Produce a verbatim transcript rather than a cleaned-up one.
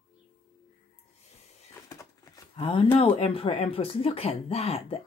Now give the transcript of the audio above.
Oh no, Emperor, Empress, look at that. The